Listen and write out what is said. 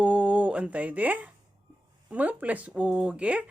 ಅಂತ ಇದೆ. ಮ ಪ್ಲಸ್ ಓಗೆ.